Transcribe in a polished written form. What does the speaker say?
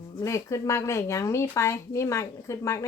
เลขขึ้นมากเลขหยังมีไปมีมักขึ้นมัก